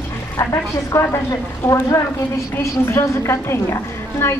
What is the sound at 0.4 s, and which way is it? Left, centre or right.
A woman's voice, left.